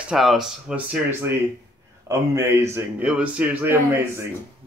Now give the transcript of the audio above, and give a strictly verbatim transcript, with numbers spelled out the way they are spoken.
House was seriously amazing. It was seriously Yes. amazing.